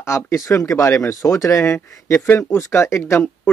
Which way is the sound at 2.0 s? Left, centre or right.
Left.